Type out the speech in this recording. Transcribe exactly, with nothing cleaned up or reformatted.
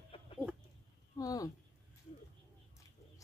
Uh. Hmm.